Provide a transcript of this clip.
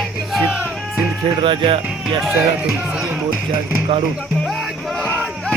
सिंदखेड राजा या शहरातून सगळे मोर्चा काढून.